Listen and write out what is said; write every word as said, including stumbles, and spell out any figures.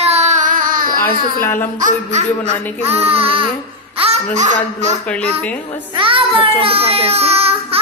तो आज तो फिलहाल हम कोई वीडियो बनाने के मूड में नहीं है, हमने सोचा आज ब्लॉग कर लेते हैं बस बच्चों के साथ ऐसे।